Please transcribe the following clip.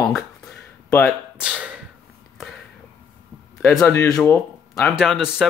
But it's unusual. I'm down to